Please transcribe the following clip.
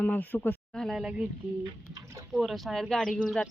मला सुख घालायला गेलती. पोरं शाळेत गाडी घेऊन जाते.